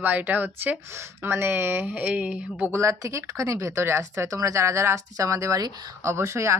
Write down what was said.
বাড়িটা হচ্ছে মানে এই বগুলার থেকে একটুখানি ভেতরে আসতে হয়। তোমরা যারা যারা আসতে চাও আমাদের বাড়ি অবশ্যই।